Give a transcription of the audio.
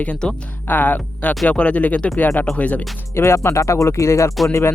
কিন্তু ক্লিয়ার করে দিলে কিন্তু ক্লিয়ার ডাটা হয়ে যাবে। এবার আপনার ডাটাগুলো ক্লিয়ার করে নেবেন।